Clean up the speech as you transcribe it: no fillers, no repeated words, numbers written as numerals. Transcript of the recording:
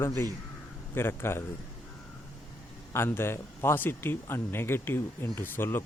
குழந்தை பிறக்காது. அந்த positive and negative என்று சொல்ல.